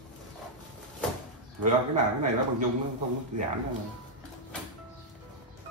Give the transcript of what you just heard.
Rồi đâu cái nào cái này nó bằng nhung nó không có giãn ra mà.